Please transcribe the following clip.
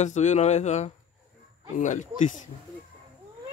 Se subió una vez a un altísimo.